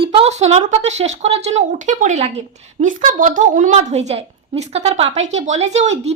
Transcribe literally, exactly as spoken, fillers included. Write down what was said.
দীপা ও সোনারূপাকে শেষ করার জন্য উঠে পড়ে লাগে। মিসকা বদ্ধ উন্মাদ হয়ে যায়। মিসকা তার পাপাইকে বলে যে ওই।